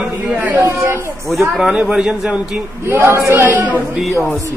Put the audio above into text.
वो जो पुराने वर्जन हैं उनकी DOC।